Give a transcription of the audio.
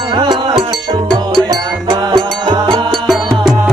16 আনা।